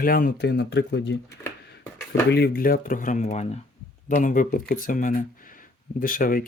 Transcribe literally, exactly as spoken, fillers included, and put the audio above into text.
Глянути на прикладі кабелів для програмування. В даному випадку це в мене дешевий.